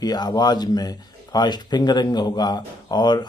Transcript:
आवाज़ में fast fingering होगा और।